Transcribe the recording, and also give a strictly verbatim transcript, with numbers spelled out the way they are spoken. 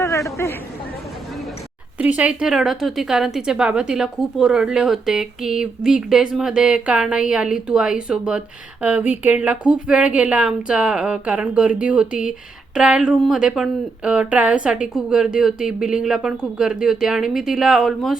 रडते. त्रिशा इथे रडत होती, कारण तिचे बाबा तिला खूप ओरडले होते की वीकडेजमध्ये का नाही आली तू आईसोबत. वीकेंडला खूप वेळ गेला आमचा, अ, कारण गर्दी होती. ट्रायल रूममध्ये पण ट्रायलसाठी खूप गर्दी होती, बिलिंगला पण खूप गर्दी होती आणि मी तिला ऑलमोस्ट.